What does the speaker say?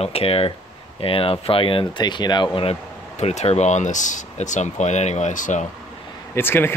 Don't care. And I'm probably gonna end up taking it out when I put a turbo on this at some point anyway, so it's gonna